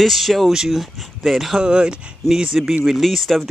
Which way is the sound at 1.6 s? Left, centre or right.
Right.